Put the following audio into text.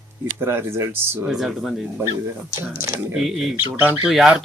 ಈ ತರ results result ಬಂದಿದೆ. ಬಂದಿದೆ ಅಂತ ನನಗೆ. ಈ ತೋಟ ಅಂತೂ ಯಾರು.